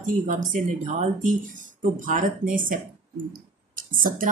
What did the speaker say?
थी, गम से निढाल थी। तो भारत ने 17